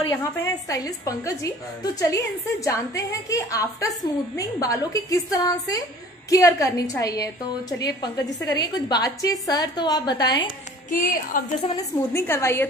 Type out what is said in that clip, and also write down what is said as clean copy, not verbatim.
और यहाँ पे है स्टाइलिस्ट पंकज जी, तो चलिए इनसे जानते हैं कि आफ्टर स्मूथनिंग बालों की किस तरह से केयर करनी चाहिए। तो चलिए पंकज जी से करिए कुछ बातचीत। सर, तो आप बताएं कि अब जैसे मैंने स्मूथनिंग करवाई है।